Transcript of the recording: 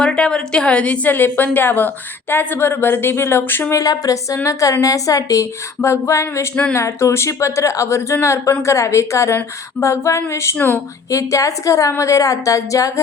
उंबरठ्यावरती हळदीचं लेपन द्यावं. त्याचबरोबर देवी लक्ष्मीला प्रसन्न करण्यासाठी भगवान विष्णूंना तुळशीपत्र आवर्जून अर्पण करावे, कारण भगवान विष्णू हे त्याच घरामध्ये राहतात ज्या.